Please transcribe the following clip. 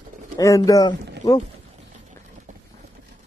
And, well,